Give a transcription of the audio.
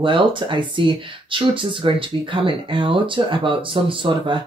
Wealth. I see truth is going to be coming out about some sort of a